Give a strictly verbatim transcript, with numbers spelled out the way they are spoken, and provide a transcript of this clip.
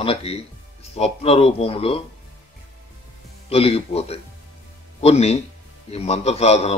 మనకి స్వప్న రూపంలో తొలగిపోతాయి. కొన్ని ఈ మంత్ర సాధన.